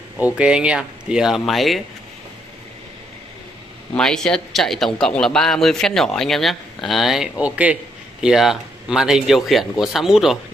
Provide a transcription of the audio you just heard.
Ok anh em, thì máy sẽ chạy tổng cộng là 30 phép nhỏ anh em nhé. Đấy, ok. Thì màn hình điều khiển của Samut rồi.